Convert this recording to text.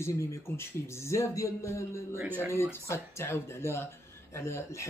Résumé ما يكونش فيه بزاف ديال يعني تبقى تعاود على.